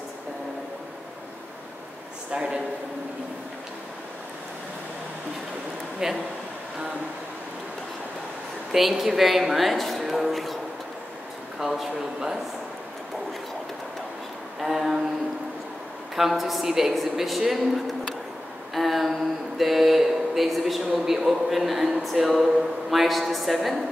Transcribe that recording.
Started from the beginning. Yeah. Thank you very much to Cultural Buzz. Come to see the exhibition. The exhibition will be open until March the 7th.